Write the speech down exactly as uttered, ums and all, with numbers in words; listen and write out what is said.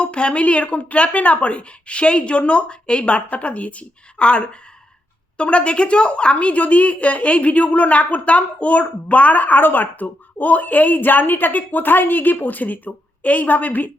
Family এরকম ট্র্যাপে না পড়ে, সেই জন্য এই বার্তাটা দিয়েছি। আর তোমরা দেখেছো, আমি যদি এই ভিডিওগুলো না করতাম, ওর বার আরও বাড়তো, ও এই জার্নিটাকে কোথায় নিয়ে গিয়ে পৌঁছে দিত এইভাবে।